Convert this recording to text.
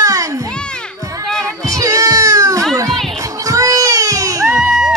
1, 2, 3.